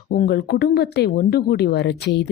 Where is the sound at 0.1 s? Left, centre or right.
Left.